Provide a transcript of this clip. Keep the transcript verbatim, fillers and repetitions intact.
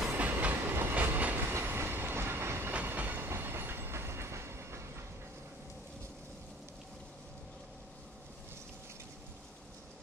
(no speech)